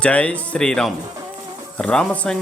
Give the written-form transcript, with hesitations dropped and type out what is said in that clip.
Jai Sriram.